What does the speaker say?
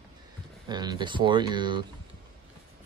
And before you